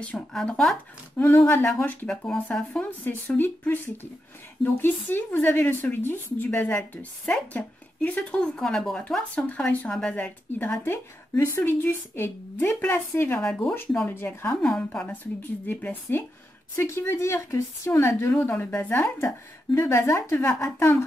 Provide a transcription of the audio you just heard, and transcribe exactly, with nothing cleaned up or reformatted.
À droite, on aura de la roche qui va commencer à fondre, c'est solide plus liquide. Donc ici, vous avez le solidus du basalte sec. Il se trouve qu'en laboratoire, si on travaille sur un basalte hydraté, le solidus est déplacé vers la gauche dans le diagramme, on parle d'un solidus déplacé, ce qui veut dire que si on a de l'eau dans le basalte, le basalte va atteindre